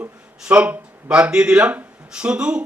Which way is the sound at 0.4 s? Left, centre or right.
Right.